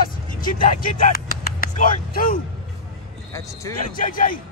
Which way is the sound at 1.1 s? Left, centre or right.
Left.